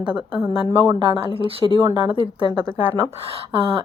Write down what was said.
നന്മ കൊണ്ടാണ് അല്ലെങ്കിൽ ശരി കൊണ്ടാണ് തിരുത്തേണ്ടത്. കാരണം.